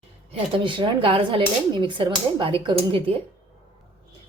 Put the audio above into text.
हे आता मिश्रण गार झालेलं आहे. मी मिक्सरमध्ये बारीक करून घेते.